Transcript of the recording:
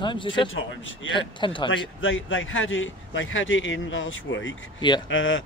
Times, you said? 10 times, yeah. 10 times. They had it in last week. Yeah.